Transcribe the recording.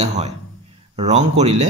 হয়। ৰং কৰিলে।